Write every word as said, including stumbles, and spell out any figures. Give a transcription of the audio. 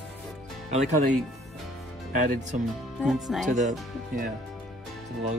I like how they added some That's nice. To the yeah to the logo.